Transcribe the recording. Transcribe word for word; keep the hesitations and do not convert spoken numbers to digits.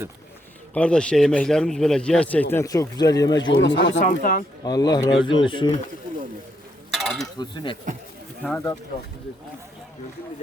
Kardeş yemeklerimiz böyle gerçekten çok güzel yemek olmuş. Allah razı olsun. Abi tosun et.